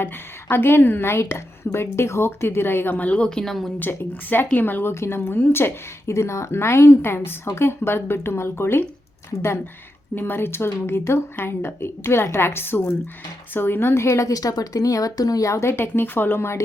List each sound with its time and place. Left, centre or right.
0.0 s a woman's voice: left; by 3.7 s centre
3.8 s a woman's voice: left
10.2 s a woman's voice: left
15.7 s a woman's voice: left